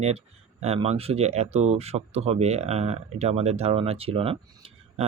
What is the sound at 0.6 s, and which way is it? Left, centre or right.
Speech, right.